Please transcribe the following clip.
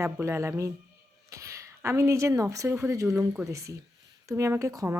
রাব্বুল আলামিন, আমি নিজের নফসের উপরে জুলুম করেছি, তুমি আমাকে ক্ষমা।